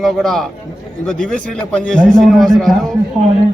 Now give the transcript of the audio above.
కూడా ఇంకో దివ్యశ్రీలో పనిచేసే శ్రీనివాసరాజు.